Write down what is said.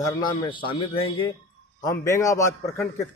धरना में शामिल रहेंगे। हम बेंगाबाद प्रखंड के